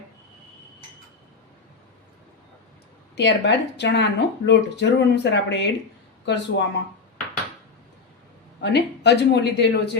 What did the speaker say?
ત્યારબાદ ચણાનો લોટ જરૂર અનુસાર આપણે એડ કરશું આમાં. અને અજમો લીધેલો છે.